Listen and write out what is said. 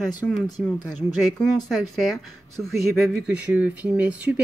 Mon petit montage. Donc j'avais commencé à le faire, sauf que j'ai pas vu que je filmais super.